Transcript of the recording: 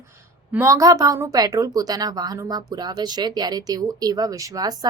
મોંઘા ભાવનું પેટ્રોલ પોતાના વાહનોમાં પુરાવે છે, ત્યારે તેઓ એવા વિશ્વાસ.